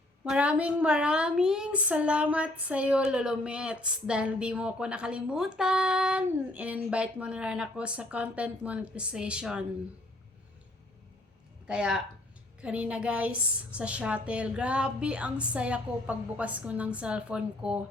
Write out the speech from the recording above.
Maraming maraming salamat sa iyo, Lolo Mets, dahil di mo ako nakalimutan. In-invite mo na rin ako sa content monetization. Kaya, kanina guys, sa shuttle, grabe ang saya ko pagbukas ko ng cellphone ko.